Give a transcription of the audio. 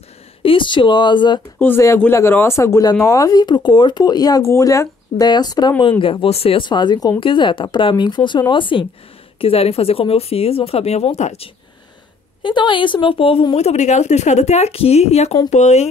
Estilosa. Usei agulha grossa, agulha 9 pro corpo e agulha 10 pra manga. Vocês fazem como quiser, tá? Pra mim funcionou assim. Quiserem fazer como eu fiz, vão ficar bem à vontade. Então é isso, meu povo. Muito obrigada por ter ficado até aqui e acompanhem.